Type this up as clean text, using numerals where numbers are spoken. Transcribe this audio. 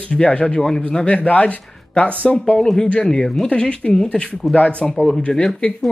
De viajar de ônibus, na verdade, tá? São Paulo, Rio de Janeiro. Muita gente tem muita dificuldade em São Paulo, Rio de Janeiro, porque o que